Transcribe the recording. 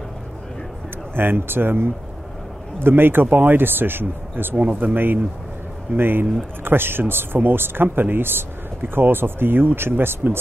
And the make or buy decision is one of the main questions for most companies because of the huge investments.